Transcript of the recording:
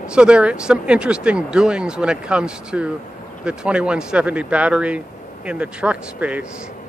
So there are some interesting doings when it comes to the 2170 battery in the truck space.